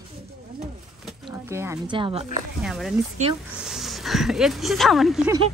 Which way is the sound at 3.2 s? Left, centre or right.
Right.